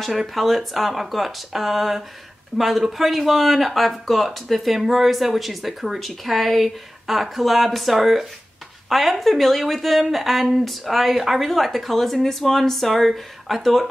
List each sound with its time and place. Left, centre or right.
0.3 s speech: centre